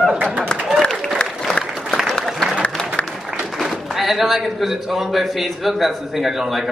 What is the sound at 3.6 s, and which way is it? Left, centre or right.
A man's voice, centre.